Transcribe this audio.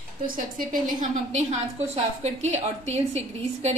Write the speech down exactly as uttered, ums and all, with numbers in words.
तो सबसे पहले हम अपने हाथ को साफ करके और तेल से ग्रीस करें।